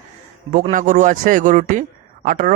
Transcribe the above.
বকনা গরু আছে। এই গরুটি 18।